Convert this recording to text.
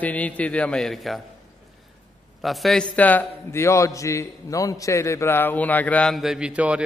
Uniti d'America. La festa di oggi non celebra una grande vittoria.